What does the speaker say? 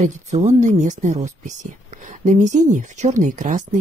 Традиционной местной росписи. На мизине в черной и красной.